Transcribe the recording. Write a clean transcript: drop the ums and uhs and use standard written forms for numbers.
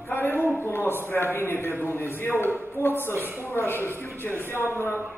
Care nu-L cunosc prea bine pe Dumnezeu pot să spună și știu ce înseamnă.